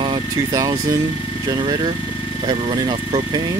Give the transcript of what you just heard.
2000 generator. I have it running off propane.